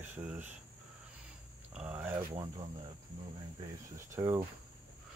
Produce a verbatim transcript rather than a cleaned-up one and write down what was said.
Bases. Uh, I have ones on the moving bases too.